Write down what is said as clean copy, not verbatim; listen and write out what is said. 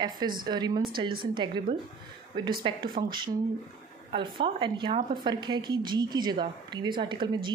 F is Riemann Stieltjes integrable with respect to function alpha, and यहाँ पर फ़र्क है कि g की जगह, प्रीवियस आर्टिकल में g।